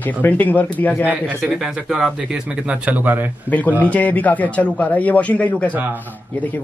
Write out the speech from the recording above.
Printing work दिया गया है, ऐसे भी पहन सकते हो। और आप देखिए इसमें कितना अच्छा लुक आ रहा है। बिल्कुल, नीचे भी काफी अच्छा लुक आ रहा है। ये वॉशिंग का ही लुक है सर। हाँ। ये देखिए।